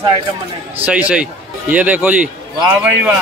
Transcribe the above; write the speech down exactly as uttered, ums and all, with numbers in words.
Item बनेगा। सही सही। ये देखो जी, वाह भाई वाह।